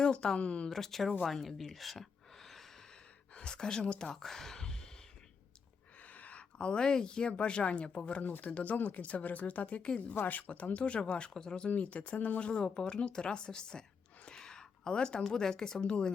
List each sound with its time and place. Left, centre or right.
0.0 s speech: centre
0.7 s speech: centre
3.3 s speech: centre
6.0 s speech: left
11.7 s speech: left
12.5 s speech: centre
14.3 s a sound: centre
15.2 s speech: centre